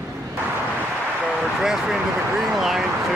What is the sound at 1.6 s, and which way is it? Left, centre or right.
Speech, centre.